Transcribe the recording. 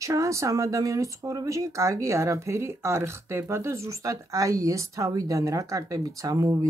ჩანს ამ ადამიანის ცხოვრებაში კარგი არაფერი არ ხდება და ზუსტად აი ეს თავიდან რა კარტებიც.